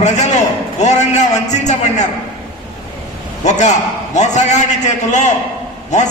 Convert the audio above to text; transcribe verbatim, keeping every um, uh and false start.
ప్రజలు ఘోరంగా వంచించబడినారు. ఒక మోసగాడి చేతిలో. మోస.